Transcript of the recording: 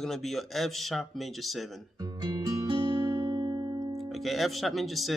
Going to be your F sharp major 7. Okay, F sharp major 7.